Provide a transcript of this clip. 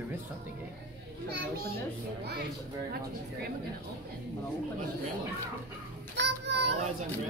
There is something, eh? Can I open this? Thank you very much. Watch, is Grandma gonna open? I'm gonna open it. Grandma. All eyes on Grandma.